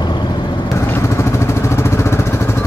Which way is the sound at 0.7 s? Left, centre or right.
Left.